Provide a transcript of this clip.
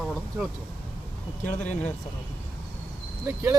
ಅಂತ ಹೇಳ್ತೀವಿ. ಕೇಳಿದ್ರೆ ಏನು ಹೇಳ್ಯಾರ ಸರ್ ಅವ್ರು? ಇಲ್ಲ, ಕೇಳೇ.